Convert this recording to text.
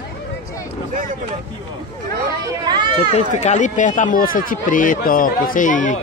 Você tem que ficar ali perto da moça de preto, ó, pra você ir.